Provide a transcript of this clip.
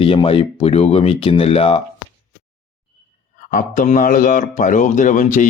മായി പുരോഗമിക്കുന്നില്ല. അത്തം നാളുകാർ പരോപദ്രവം.